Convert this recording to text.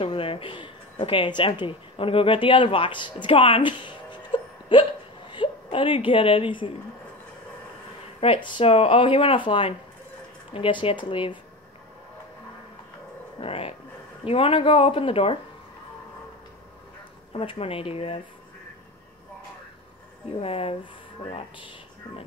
Over there. Okay, it's empty. I'm gonna go get the other box. It's gone. I didn't get anything. Right, so, oh, he went offline. I guess he had to leave. Alright. You wanna go open the door? How much money do you have? You have a lot of money.